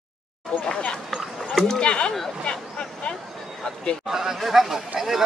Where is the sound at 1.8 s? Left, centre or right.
Left.